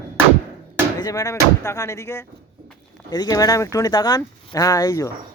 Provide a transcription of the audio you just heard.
এই যে ম্যাডাম একটু তাকান এদিকে, এদিকে ম্যাডাম একটুখানি তাকান। হ্যাঁ এই যে।